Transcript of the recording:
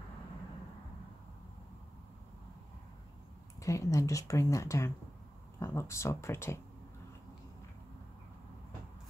Okay, and then just bring that down. That looks so pretty.